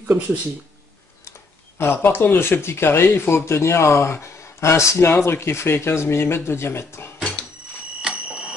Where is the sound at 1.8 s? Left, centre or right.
Left.